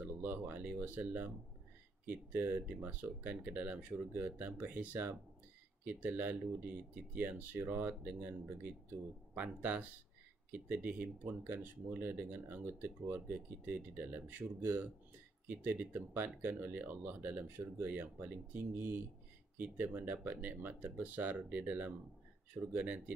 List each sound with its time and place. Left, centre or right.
0.0 s speech: right
15.5 s speech: right